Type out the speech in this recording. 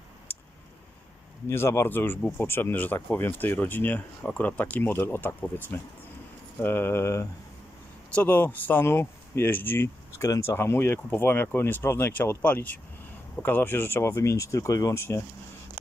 Nie za bardzo już był potrzebny, że tak powiem, w tej rodzinie. Akurat taki model, o tak powiedzmy. Co do stanu, jeździ, skręca, hamuje. Kupowałem jako niesprawne, chciał odpalić. Okazało się, że trzeba wymienić tylko i wyłącznie.